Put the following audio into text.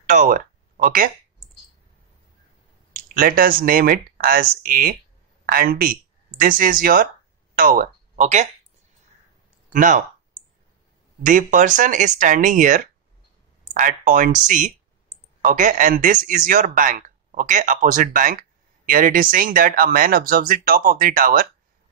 tower. Okay, let us name it as A and B. This is your tower. Okay, now the person is standing here at point C. Okay, and this is your bank. Okay, opposite bank. Here it is saying that a man observes the top of the tower.